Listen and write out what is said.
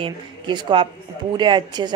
कि इसको आप पूरे अच्छे से।